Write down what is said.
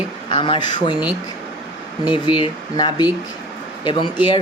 আমার সৈনিক, নেভির নাবিক এবং এয়ার।